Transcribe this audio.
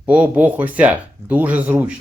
По обох осях. Дуже зручно.